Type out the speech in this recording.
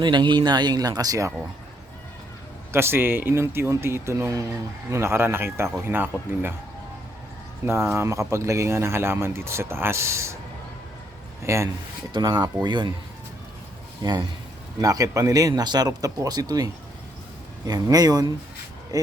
Nanghinayang lang kasi ako. Kasi inunti-unti ito nung nakaraan nakita ko, hinakot nila na makapaglagay nga ng halaman dito sa taas. Ayan, ito na nga po yun. Ayan, nakit pa nila yun. Nasa rooftop po kasi ito eh. Ayan, ngayon,